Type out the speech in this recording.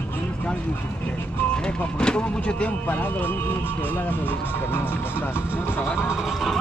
Tienes que alguien que sepa, porque estuvo mucho tiempo parado, no que la gasolina, que no está. ¿No trabaja?